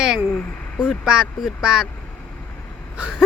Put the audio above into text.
งปืดปาดปืดปาด